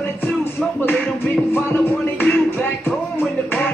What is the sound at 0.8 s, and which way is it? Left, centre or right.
Music, left.